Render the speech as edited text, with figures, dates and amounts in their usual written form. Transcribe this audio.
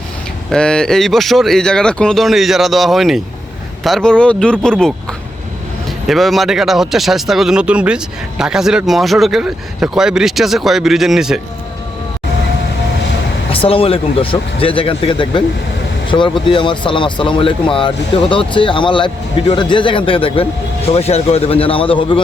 এই বছর এই জায়গাটা কোনো ধরনের ইজারা দেওয়া হয়নি, তারপরও জোরপূর্বক এভাবে মাটি কাটা হচ্ছে। শায়েস্তাগঞ্জ নতুন ব্রিজ, ঢাকা সিলেট মহাসড়কের যে কয় ব্রিজটি আছে, কয় ব্রিজের নিচে। আসসালামু আলাইকুম দর্শক, যে যেখান থেকে দেখবেন সবার প্রতি আমার সালাম, আসসালামু আলাইকুম। আর দ্বিতীয় কথা হচ্ছে, আমার লাইভ ভিডিওটা যে যেখান থেকে দেখবেন সবাই শেয়ার করে দেবেন, যেন আমাদের হবিগঞ্জ।